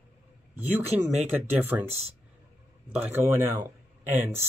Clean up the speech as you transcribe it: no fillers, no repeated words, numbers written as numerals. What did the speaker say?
You can make a difference by going out and